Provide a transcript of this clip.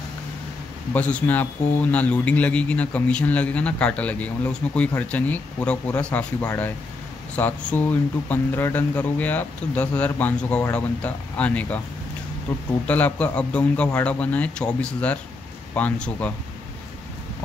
बस उसमें आपको ना लोडिंग लगेगी, ना कमीशन लगेगा, ना काटा लगेगा, मतलब उसमें कोई खर्चा नहीं है, कोरा कोरा साफ़ ही भाड़ा है। 700 इंटू 15 टन करोगे आप तो 10,500 का भाड़ा बनता आने का। तो टोटल आपका अप डाउन का भाड़ा बना है 24,500 का।